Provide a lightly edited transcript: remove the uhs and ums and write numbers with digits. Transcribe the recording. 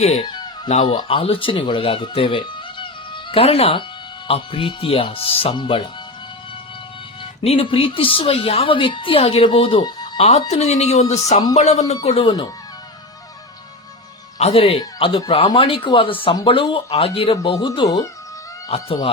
ನಾವು ಆಲೋಚನೆಗೊಳಗಾಗುತ್ತೇವೆ. ಕಾರಣ, ಆ ಪ್ರೀತಿಯ ಸಂಬಳ. ನೀನು ಪ್ರೀತಿಸುವ ಯಾವ ವ್ಯಕ್ತಿ ಆಗಿರಬಹುದು, ಆತನು ನಿನಗೆ ಒಂದು ಸಂಬಳವನ್ನು ಕೊಡುವನು. ಆದರೆ ಅದು ಪ್ರಾಮಾಣಿಕವಾದ ಸಂಬಳವೂ ಆಗಿರಬಹುದು ಅಥವಾ.